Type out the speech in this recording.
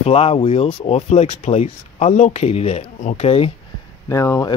Flywheels or Flexplates are located at. Okay, now